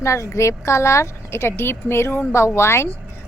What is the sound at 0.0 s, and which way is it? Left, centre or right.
A woman's voice, left.